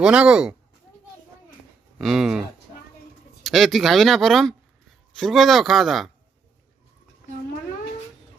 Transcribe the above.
না গো। হুম, এই তুই খাবি না পরম? শুরু করে দাও খাওয়া দাওয়া।